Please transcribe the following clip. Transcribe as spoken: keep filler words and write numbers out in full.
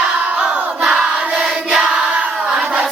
어, 나는야.